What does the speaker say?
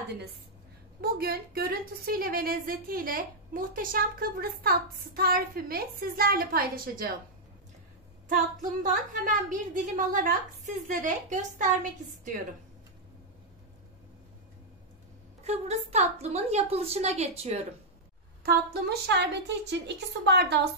Geldiniz. Bugün görüntüsüyle ve lezzetiyle muhteşem Kıbrıs tatlısı tarifimi sizlerle paylaşacağım. Tatlımdan hemen bir dilim alarak sizlere göstermek istiyorum. Kıbrıs tatlımın yapılışına geçiyorum. Tatlımın şerbeti için 2 su bardağı